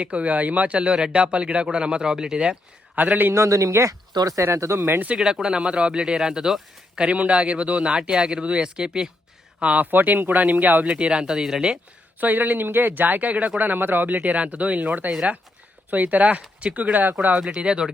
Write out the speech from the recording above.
Himachal red apple ಗಿಡ ಕೂಡ ನಮ್ಮ ಹತ್ರ ಅವೈಬಿಲಿಟಿ ಇದೆ. ಅದರಲ್ಲಿ ಇನ್ನೊಂದು ನಿಮಗೆ ತೋರಿಸ್ತಾ ಇರೋಂಥದ್ದು ಮೆಣಸು ಗಿಡ ಕೂಡ ನಮ್ಮ ಹತ್ರ ಅವೈಬಿಲಿಟಿ ಇರೋಂಥದ್ದು. ಕರಿಮುಂಡ ಆಗಿರ್ಬೋದು, ನಾಟಿ ಆಗಿರ್ಬೋದು, SKP 14 ಕೂಡ ನಿಮಗೆ ಅವೈಬಿಲಿಟಿ ಇರೋಂಥದ್ದು ಇದರಲ್ಲಿ. ಸೊ ಇದರಲ್ಲಿ ನಿಮಗೆ ಜಾಯ್ಕಾಯಿ ಗಿಡ ಕೂಡ ನಮ್ಮ ಹತ್ರ ಅವೈಬಿಲಿಟಿ ಇರೋಂಥದ್ದು ಇಲ್ಲಿ ನೋಡ್ತಾ ಇದ್ದೀರಾ. ಸೊ ಈ ಥರ ಚಿಕ್ಕ ಗಿಡ ಕೂಡ ಅವೈಬಿಲಿಟಿ ಇದೆ, ದೊಡ್ಡ.